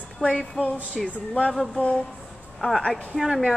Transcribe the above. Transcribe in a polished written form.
Playful, she's lovable. I can't imagine.